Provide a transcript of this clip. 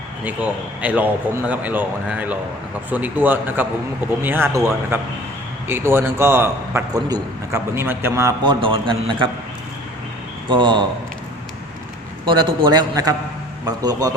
นี่ก็ไอ้รอผมนะครับไอ้รอนะฮะไอ้รอนะครับ ส่วนอีกตัวนะครับผมมี 5 ตัวนะครับ อีกตัวหนึ่งก็ปัดขนอยู่นะครับ วันนี้มันจะมาป้อนนอนกันนะครับ ก็ ป้อนได้ทุกตัวแล้วนะครับ บางตัวก็